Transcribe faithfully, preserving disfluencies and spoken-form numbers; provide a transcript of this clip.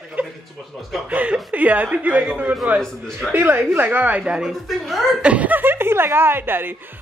I think I'm making too much noise. Come, come, come. Yeah, I think you're making too much noise. He like, he like, all right, daddy. But the thing hurt. He like, all right, daddy.